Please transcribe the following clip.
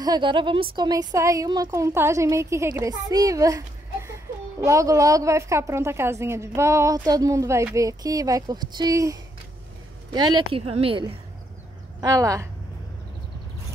Agora vamos começar aí uma contagem meio que regressiva. Logo, logo vai ficar pronta a casinha de vó. Todo mundo vai ver aqui, vai curtir. E olha aqui, família. Olha lá.